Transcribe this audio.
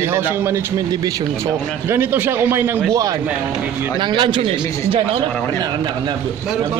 Housing Management Division. So, ganito siya kumain ng buwan ng lansones. Diyan, ano?